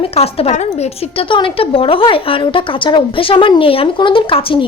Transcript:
আমি কাচতে পারি, কারণ বেডশিটটা তো অনেকটা বড় হয় আর ওটা কাচার অভ্যেস আমার নেই, আমি কোনোদিন কাচিনি।